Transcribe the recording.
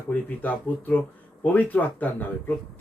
করি পিতা, পুত্র, পবিত্র আত্মার নামে।